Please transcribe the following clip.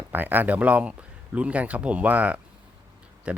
ไปอ่ะเดี๋ยวมาลองลุ้นกันครับผมว่า จะ